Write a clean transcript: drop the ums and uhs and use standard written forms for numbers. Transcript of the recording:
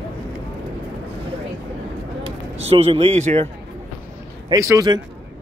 Susan Lee's here. Hey, Susan.